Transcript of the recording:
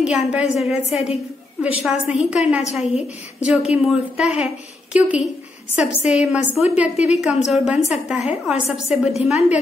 ज्ञान पर जरूरत से अधिक विश्वास नहीं करना चाहिए, जो कि मूर्खता है, क्योंकि सबसे मजबूत व्यक्ति भी कमजोर बन सकता है और सबसे बुद्धिमान।